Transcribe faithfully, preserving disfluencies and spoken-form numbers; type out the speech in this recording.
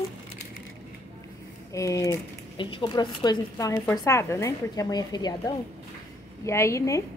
É, a gente comprou essas coisinhas pra dar uma reforçada, né? Porque amanhã é feriadão. E aí, né?